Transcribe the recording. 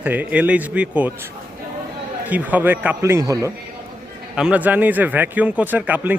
LHB coach কিভাবে coupling হলো। আমরা জানি যে ভ্যাকিউম কোচের কাপলিং।